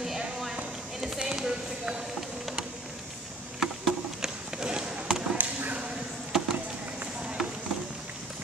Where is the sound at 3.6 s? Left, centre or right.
Centre.